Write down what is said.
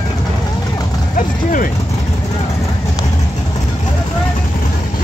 That's Jimmy.